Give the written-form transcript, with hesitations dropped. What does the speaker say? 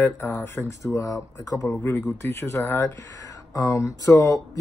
Thanks to a couple of really good teachers I had. So.